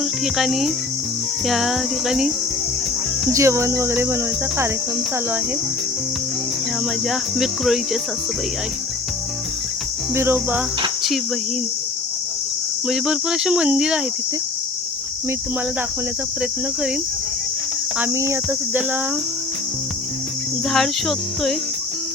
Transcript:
ठिकाणी या ठिकाणी जेवण वगैरे बनवायचा कार्यक्रम चालू आहे. ह्या माझ्या विक्रोळीच्या सासूबाई आहे, बिरोबाची बहीण. म्हणजे भरपूर असे मंदिर आहे तिथे. मी तुम्हाला दाखवण्याचा प्रयत्न करीन. आम्ही आता सध्याला झाड शोधतोय.